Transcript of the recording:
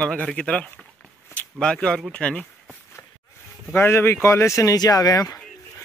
मैं घर की तरफ, बाकी और कुछ है नहीं। तो गाइस अभी कॉलेज से नीचे आ गए हम।